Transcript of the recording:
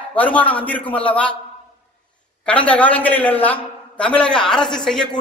வருமானம் வந்திருக்கும் அல்லவா? கடந்த காலங்களில் எல்லாம் தமிழக அரசு செய்யக்கூடிய